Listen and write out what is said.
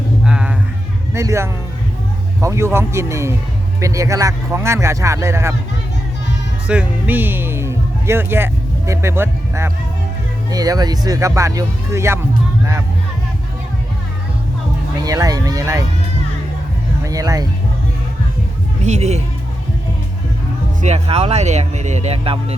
ในเรื่อง ของอยู่ของกินนี่เป็นเอกลักษณ์ของงานกาชาดเลยนะครับ ซึ่งมี เยอะแยะเต็มไปหมดนะครับ นี่เดี๋ยวก็จะซื้อกลับบ้านอยู่คือยำนะครับ ไม่ใช่ไรไม่ใช่ไร ไม่ใช่ไร นี่ดิ เสื้อขาวลายแดงนี่ดิแดงดำนี่